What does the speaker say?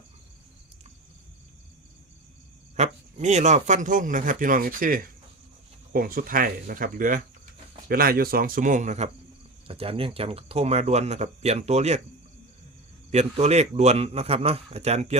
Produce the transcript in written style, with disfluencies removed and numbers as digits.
ครับมีรอบฟันธงนะครับ พี่น้อง FC โค้งสุดท้ายนะครับ เหลือ เวลาอยู่2 ชั่วโมงนะครับ อาจารย์เวียงจันทร์โทรมาด่วนนะครับ เปลี่ยนตัวเลขด่วนนะครับเนาะอาจารย์เปลี่ยน